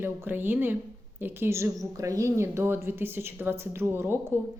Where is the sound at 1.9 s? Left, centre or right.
Right.